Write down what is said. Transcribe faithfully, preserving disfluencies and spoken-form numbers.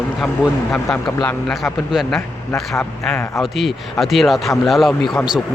ทำบุญทำตามกำลังนะครับเพื่อนๆนะนะครับอ่าเอาที่เอาที่เราทำแล้วเรามีความสุข